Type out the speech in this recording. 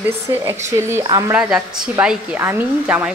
উদ্দেশ্যে অ্যাকচুয়ালি আমরা যাচ্ছি বাইকে, আমি, জামাই।